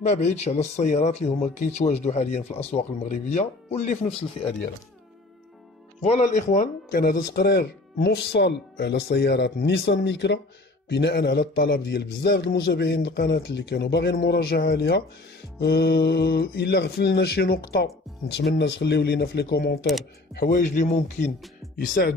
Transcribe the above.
ما بعيدش على السيارات اللي هما كيتواجدوا حاليا في الأسواق المغربية واللي في نفس الفئة ديالها. Voilà الاخوان، كان هذا تقرير مفصل على سيارات نيسان ميكرا بناء على الطلب ديال بزاف المتابعين القناة اللي كانوا باغيين مراجعه عليها. الا غفلنا شي نقطة نتمنى تخليو لينا في les commentaires حوايج اللي ممكن يساعدوا.